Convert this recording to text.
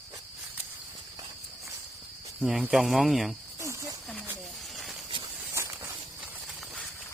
หยังจ้องมองหยัง เฮ็ดกันมาเลย